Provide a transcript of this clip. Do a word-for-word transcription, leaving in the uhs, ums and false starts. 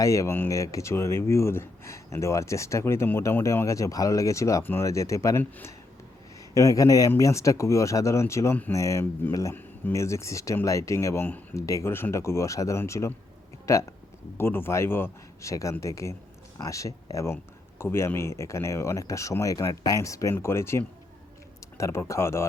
এবং কিছু রিভিউ দেওয়ার চেষ্টা করি। তো মোটামুটি আমার কাছে ভালো লেগেছিলো, আপনারা যেতে পারেন। এবং এখানে অ্যাম্বিয়েন্সটা খুবই অসাধারণ ছিল, music system, lighting এবং ডেকোরেশনটা খুবই অসাধারণ ছিল। একটা গুড ভাইবও সেখান থেকে আসে এবং খুবই আমি এখানে অনেকটা সময় এখানে টাইম স্পেন্ড করেছি। তারপর খাওয়া দাওয়া।